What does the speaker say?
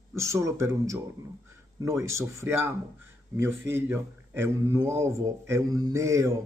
Solo per un giorno. Noi soffriamo, mio figlio è un nuovo, è un neo.